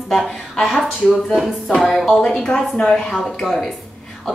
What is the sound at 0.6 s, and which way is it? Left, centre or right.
Speech, centre.